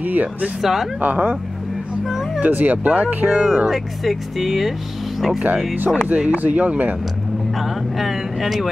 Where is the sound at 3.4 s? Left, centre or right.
Centre.